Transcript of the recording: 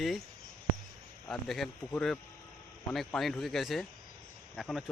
আর দেখেন পুকুরে অনেক পানি ঢুকে গেছে, এখনও।